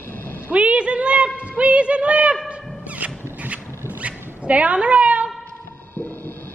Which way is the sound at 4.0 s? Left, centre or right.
Right.